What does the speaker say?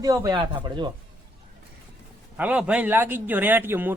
દેવો ભાઈ હાથ આપણે જો. હાલો ભાઈ, લાગી ગયો રેંટિયો મોટો.